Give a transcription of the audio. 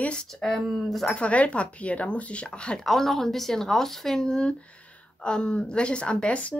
Ist das Aquarellpapier. Da muss ich halt auch noch ein bisschen rausfinden, welches am besten.